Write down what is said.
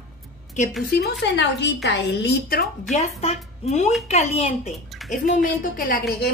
Que pusimos en la ollita el litro ya está muy caliente. Es momento que le agreguemos.